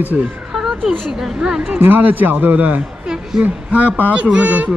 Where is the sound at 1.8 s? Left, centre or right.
Right.